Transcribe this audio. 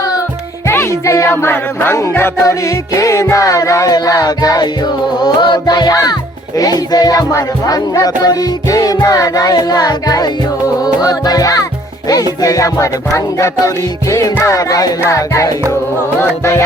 এই যে আমার ভাঙ্গা তরি কিনারায় লাগাইও দয়াল, এই যে আমার ভাঙ্গা তরি কিনারায় লাগাইও দয়াল, এই যে আমার ভাঙ্গা তরি কিনারায় লাগাইও দয়াল।